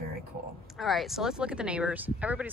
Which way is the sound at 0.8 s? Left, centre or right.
Centre.